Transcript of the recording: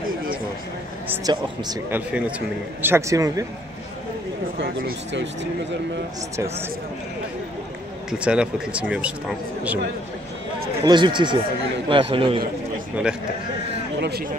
56 2800. شحال كنتي لهم البيع؟ كنقول لهم 66 مازال ما 66. 3300 باش قطعوا جمع. والله جبتي سير. الله يرحم الوالدين. الله يخطيك. والله مشيت.